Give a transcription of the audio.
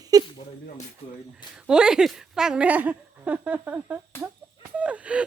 บ่ได้เรื่องลูกเคยนี่ อุ้ยฟังเนี่ย